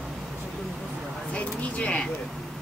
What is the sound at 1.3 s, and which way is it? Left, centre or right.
Speech, left.